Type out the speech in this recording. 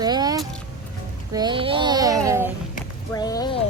Kwe. Kwe.